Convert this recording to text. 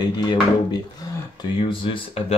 Idea will be to use this adapter.